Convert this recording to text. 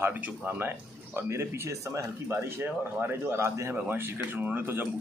हार्दिक शुभकामनाएं। और मेरे पीछे इस समय हल्की बारिश है और हमारे जो आराध्य हैं भगवान श्री कृष्ण, उन्होंने तो जब